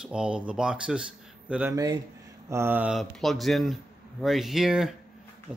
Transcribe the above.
All of the boxes that I made. Plugs in right here.